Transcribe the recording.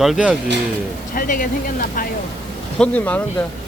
잘 돼야지. 잘 되게 생겼나 봐요. 손님 많은데.